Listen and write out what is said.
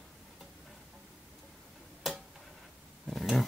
There we go.